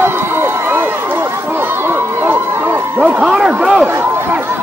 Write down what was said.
Go, Connor, go!